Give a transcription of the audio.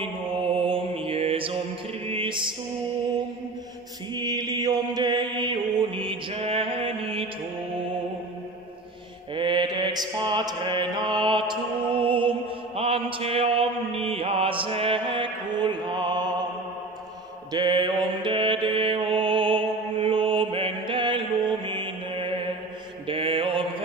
Iesum Christum, Filium Dei unigenitum, et ex Patre natum ante omnia saecula, Deum de Deo, lumen de lumine, Deum.